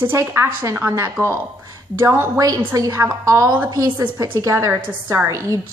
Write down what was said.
To take action on that goal. Don't wait until you have all the pieces put together to start. You